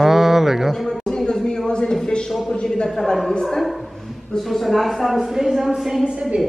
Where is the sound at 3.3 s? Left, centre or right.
Centre.